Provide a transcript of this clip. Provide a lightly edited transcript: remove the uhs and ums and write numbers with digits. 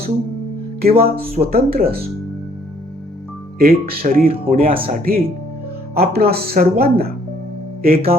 असू किंवा स्वतंत्र असू, एक शरीर होण्यासाठी आपणा सर्वांना एका.